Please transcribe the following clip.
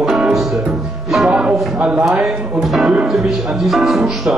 Musste. Ich war oft allein und gewöhnte mich an diesen Zustand.